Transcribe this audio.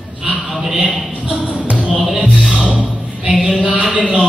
พระเอาไปแล้ว ขอไปแล้วเอาแต่เงินล้านหนึ่งรอ